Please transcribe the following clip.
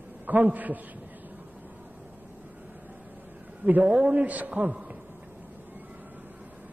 Consciousness with all its content.